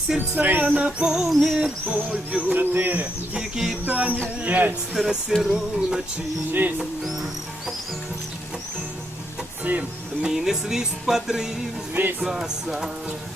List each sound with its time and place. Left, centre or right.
0.2 s speech: right; by 1.3 s centre
1.3 s a sound: centre
1.5 s speech: centre; by 3.1 s right
3.3 s music: centre
3.8 s speech: right
5.4 s music: centre
6.5 s speech: right
9.6 s speech: right
10.2 s music: centre